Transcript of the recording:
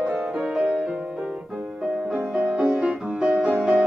(no speech)